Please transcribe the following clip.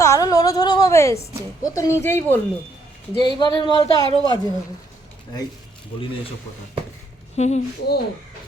আরো লোড়ো ঝোড়ো ভাবে এসছে। ও তো নিজেই বললো যে এইবারের মালটা আরো বাজে হবে। এই বলি না এসব কথা। ও।